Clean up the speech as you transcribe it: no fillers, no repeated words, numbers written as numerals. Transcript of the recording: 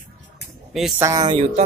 Ini 9 yuta.